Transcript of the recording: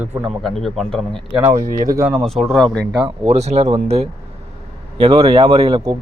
நம்ம கண்டிப்பாக பண்ணுறோமுங்க. ஏன்னா இது எதுக்காக நம்ம சொல்கிறோம் அப்படின்ட்டா, ஒரு சிலர் வந்து ஏதோ ஒரு வியாபாரிகளை கூப்பிட்டு.